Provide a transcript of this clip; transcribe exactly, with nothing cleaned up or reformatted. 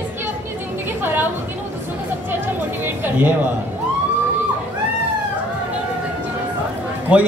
जिसकी अपनी ज़िंदगी ख़राब होती है ना, वो दूसरों को सबसे अच्छा मोटिवेट करता है। ये बात। कोई।